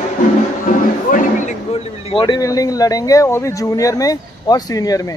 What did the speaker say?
Body building लड़ेंगे, वो भी जूनियर में और सीनियर में।